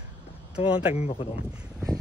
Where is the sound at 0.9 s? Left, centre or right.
Centre.